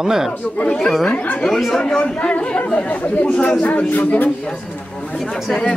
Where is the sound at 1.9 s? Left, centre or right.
Centre.